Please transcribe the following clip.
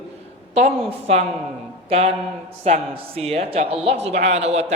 ต้องฟังการสั่งเสียจากอัลลอฮ์ سبحانه และ